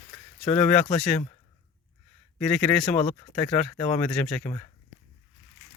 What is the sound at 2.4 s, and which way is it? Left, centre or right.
Speech, centre.